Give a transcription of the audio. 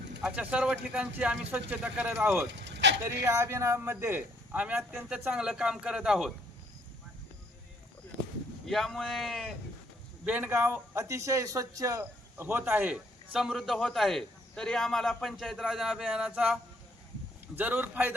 अशा सर्व ठिकाणची आम्ही स्वच्छता करत आहोत. तरी या अभियानामध्ये आम्ही अत्यंत चांगलं काम करत आहोत. यामुळे बेंडगाव अतिशय स्वच्छ होत आहे, समृद्ध होत आहे. तरी आम्हाला पंचायत राज अभियानाचा जरूर फायदा.